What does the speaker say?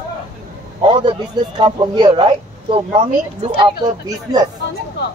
All the business come from here, right? So mommy look after business.